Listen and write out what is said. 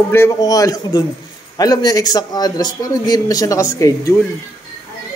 Problema ko nga lang dun, alam niya exact address pero hindi naman siya nakaschedule.